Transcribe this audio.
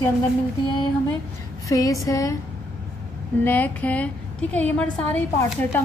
के अंदर मिलती है ये हमें, फेस है, नेक है, ठीक है, ये हमारे सारे ही पार्ट्स है। टंग।